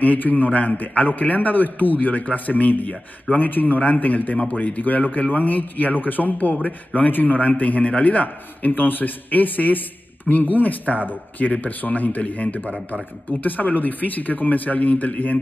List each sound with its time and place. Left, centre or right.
0.0 s a man's voice: left